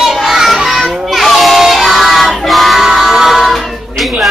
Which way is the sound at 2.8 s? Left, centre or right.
Centre.